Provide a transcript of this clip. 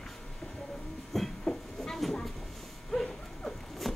I'm fine.